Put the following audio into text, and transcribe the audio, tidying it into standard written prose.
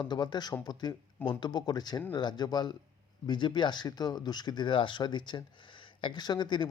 বন্দ্যোপাধ্যায় সম্প্রতি মন্তব্য করেছেন, রাজ্যপাল বিজেপি আশ্রিত দুষ্কৃতীদের আশ্রয় দিচ্ছেন। একই সঙ্গে তিনি